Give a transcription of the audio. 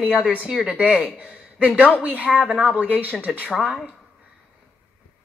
Others here today, then don't we have an obligation to try?